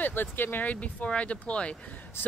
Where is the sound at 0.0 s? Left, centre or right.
Left.